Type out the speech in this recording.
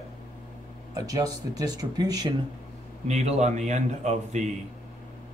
Adjust the distribution needle on the end of the